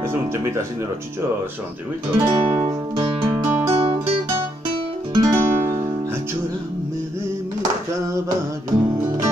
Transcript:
Es un temita así de los chichos, son antiguitos. Achórame de mi caballo.